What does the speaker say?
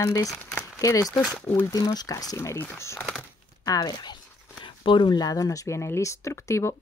Grandes que de estos últimos casimeritos. A ver, a ver. Por un lado nos viene el instructivo.